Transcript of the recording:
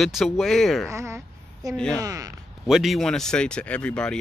Good to wear. Uh-huh. Yeah. What do you want to say to everybody